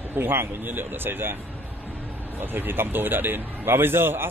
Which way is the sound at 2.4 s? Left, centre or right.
Right.